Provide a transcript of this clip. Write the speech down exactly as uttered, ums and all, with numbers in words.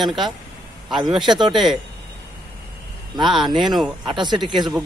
కనుక ఆ వివక్షతోటే నా నేను atrocity case book.